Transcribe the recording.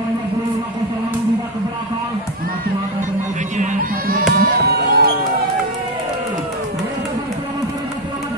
Tidak ke belakang, maksimalkan kembali.